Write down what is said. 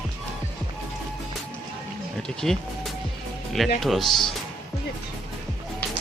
এটা কি ল্যাকটোজ?